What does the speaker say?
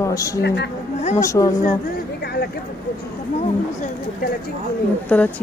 20 ما شاء الله. 30.